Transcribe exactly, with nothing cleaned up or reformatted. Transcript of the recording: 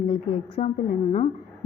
எங்களுக்கு எக்ஸாம்பிள் என்னென்னா.